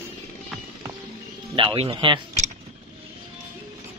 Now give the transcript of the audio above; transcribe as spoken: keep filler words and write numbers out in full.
Đội nè ha.